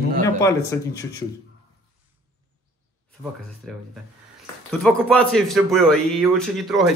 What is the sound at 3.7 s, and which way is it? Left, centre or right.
A man's voice, centre.